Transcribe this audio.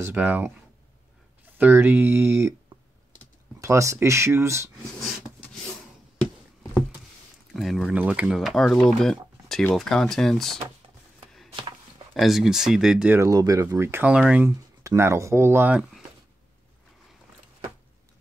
About 30 plus issues. And we're going to look into the art a little bit. Table of contents. As you can see, they did a little bit of recoloring, not a whole lot.